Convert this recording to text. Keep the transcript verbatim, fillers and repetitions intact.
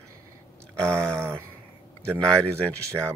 Uh, the night is interesting.